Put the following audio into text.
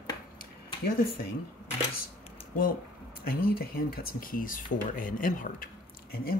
The other thing is, well, I need to hand cut some keys for an Emhart. And